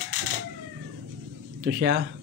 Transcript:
Ito siya.